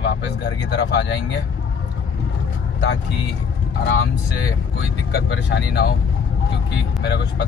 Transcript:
वापस घर की तरफ आ जाएंगे, ताकि आराम से कोई दिक्कत परेशानी ना हो, क्योंकि मेरा कुछ पता।